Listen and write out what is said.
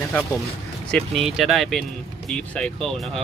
นะครับผมเซตนี้จะได้เป็น Deep Cycle นะครับ